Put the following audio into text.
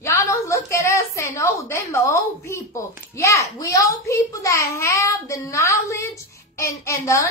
Y'all don't look at us and, oh, them old people. Yeah, we old people that have the knowledge and the